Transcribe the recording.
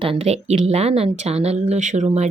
ಅಂದರೆ ಇಲ್ಲ, ನನ್ನ ಚಾನಲ್ಲು ಶುರು ಮಾಡಿ.